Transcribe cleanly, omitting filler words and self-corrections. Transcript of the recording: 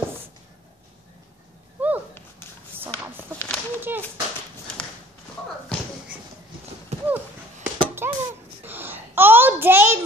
Woo. So hard to flip the pages. Woo. Together. All day.